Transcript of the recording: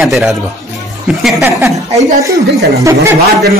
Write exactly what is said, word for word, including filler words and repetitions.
आते रात को। आई जाते उठे चला बात करना।